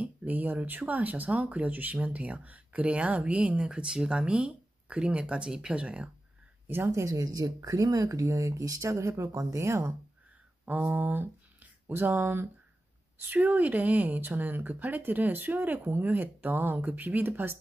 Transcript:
레이어를 추가하셔서 그려주시면 돼요. 그래야 위에 있는 그 질감이 그림에까지 입혀져요. 이 상태에서 이제 그림을 그리기 시작을 해볼 건데요. 우선 수요일에 저는 그 팔레트를 수요일에 공유했던 그 비비드.